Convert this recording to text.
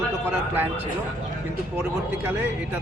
করার প্ল্যান ছিল, কিন্তু পরবর্তীকালে এটা।